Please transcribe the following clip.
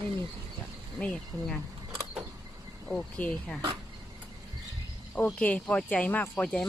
ไม่มีคนงาน โอเคค่ะ โอเค พอใจมาก พอใจ